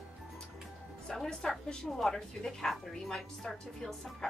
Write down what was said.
So I'm going to start pushing water through the catheter. You might start to feel some pressure.